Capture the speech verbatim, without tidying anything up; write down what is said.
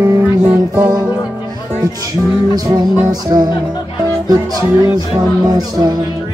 Will fall, the tears from the star, the tears from the star.